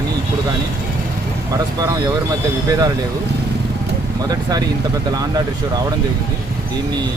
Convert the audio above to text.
ఇప్పుడు కానీ పరస్పరం ఎవరి మధ్య విభేదాలు లేవు. మొదటిసారి ఇంత పెద్ద law and order issue రావడం జరిగింది. దీన్ని